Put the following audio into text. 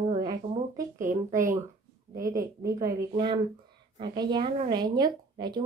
Người ai cũng muốn tiết kiệm tiền để đi về Việt Nam, cái giá nó rẻ nhất để chúng.